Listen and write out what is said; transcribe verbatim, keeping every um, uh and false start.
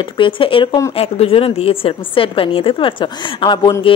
পেয়েছে, এরকম এক দুজনে দিয়েছে এরকম সেট বানিয়ে, দেখতে পাচ্ছ? আমার বোনকে।